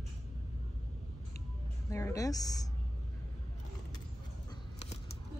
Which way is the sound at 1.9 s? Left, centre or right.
Centre.